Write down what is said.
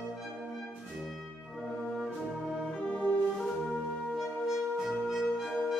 (no speech)